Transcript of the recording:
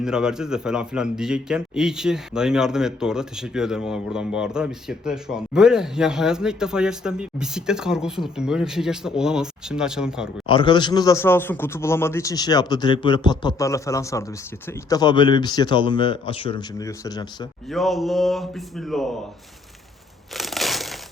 Lira vereceğiz de falan filan diyecekken iyi ki dayım yardım etti orada. Teşekkür ederim ona buradan bu arada. Bisiklet de şu an. Böyle ya hayatımda ilk defa gerçekten bir bisiklet kargosu unuttum. Böyle bir şey gerçekten olamaz. Şimdi açalım kargoyu. Arkadaşımız da sağ olsun kutu bulamadığı için şey yaptı. Direkt böyle pat patlarla falan sardı bisikleti. İlk defa böyle bir bisiklet aldım ve açıyorum şimdi, göstereceğim size. Ya Allah, bismillah.